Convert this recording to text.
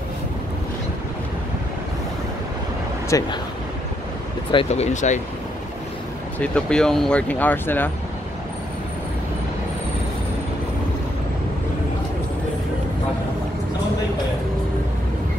Check. Let's try to go inside. So ito po yung working hours nila.